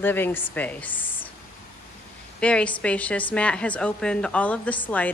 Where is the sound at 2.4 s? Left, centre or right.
Centre.